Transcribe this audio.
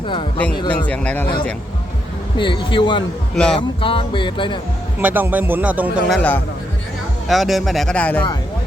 เร่งเสียงไหนนะเร่งเสียง นี่ EQ มัน เหรอ แหลมกลางเบสอะไรเนี่ย ไม่ต้องไปหมุนเอาตรงนั้นเหรอแล้วก็เดินไปไหนก็ได้เลย ได้